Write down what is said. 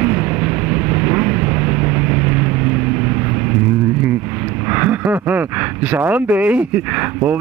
Já andei. Vamos